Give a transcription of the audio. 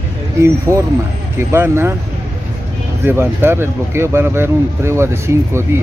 Informa que van a levantar el bloqueo, van a haber un tregua de 5 días.